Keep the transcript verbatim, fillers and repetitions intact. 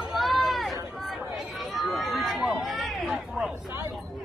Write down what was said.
Three twelve. Three twelve.